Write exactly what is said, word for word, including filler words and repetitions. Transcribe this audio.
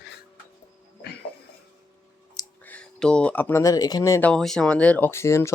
তো আপনাদের এখানে দেওয়া হয়েছে আমাদের অক্সিজেন।